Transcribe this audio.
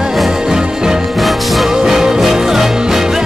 So come.